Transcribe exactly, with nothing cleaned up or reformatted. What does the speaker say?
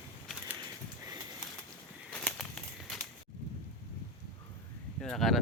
Yun, nakarating.